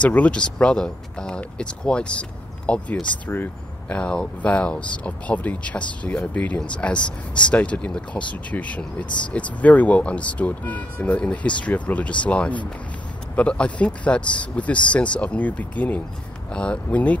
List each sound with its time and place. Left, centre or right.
0.0 s speech: centre
3.9 s speech: centre